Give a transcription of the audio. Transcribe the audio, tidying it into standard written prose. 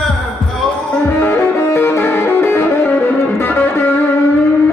(no speech)